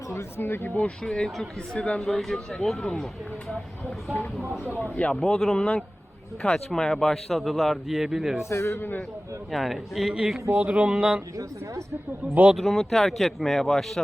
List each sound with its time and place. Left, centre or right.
0.1 s speech: left
0.8 s speech: centre
4.8 s speech: left
5.2 s a man's voice: centre
8.4 s a man's voice: left
8.8 s a man's voice: left
9.5 s a man's voice: centre
10.5 s speech: right
12.5 s a man's voice: centre